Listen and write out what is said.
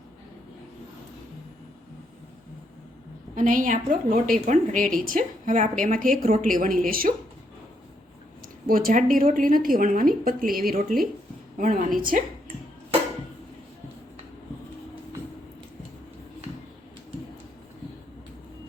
અને અહીંયા આપણો લોટ એ પણ રેડી છે. હવે આપણે એમાંથી એક રોટલી વણી લઈશું. બહુ જાડી રોટલી નથી વણવાની, પતલી એવી રોટલી વણવાની છે.